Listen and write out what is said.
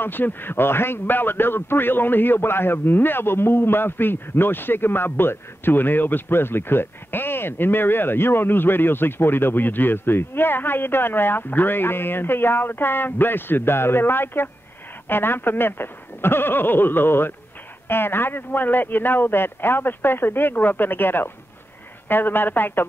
Junction, Hank Ballard, there's a thrill on the hill, but I have never moved my feet nor shaken my butt to an Elvis Presley cut. And in Marietta, you're on News Radio 640 WGST. Yeah, how you doing, Ralph? I Great, Ann. listen to you all the time. Bless you, darling. Really like you. And I'm from Memphis. Oh, Lord. And I just want to let you know that Elvis Presley did grow up in the ghetto. As a matter of fact, the